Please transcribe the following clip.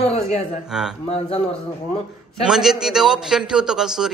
जनावरच घ्यायचा. हा. मग जनावरच नको मग. म्हणजे तिथे ऑप्शन ठेवतो का?